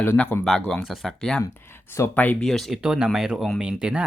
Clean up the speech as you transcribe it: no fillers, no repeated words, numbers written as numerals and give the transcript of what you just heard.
Lalo na kung bago ang sasakyan. So 5 years ito na mayroong maintenance.